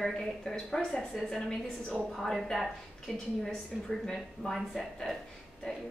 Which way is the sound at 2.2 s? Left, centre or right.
Centre.